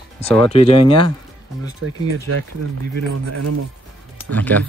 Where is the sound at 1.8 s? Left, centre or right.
Right.